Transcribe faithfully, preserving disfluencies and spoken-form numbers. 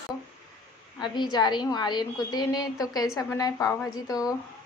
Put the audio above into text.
अभी जा रही हूँ आर्यन को देने। तो कैसा बना है पाव भाजी तो।